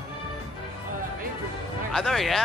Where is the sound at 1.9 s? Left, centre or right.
Centre.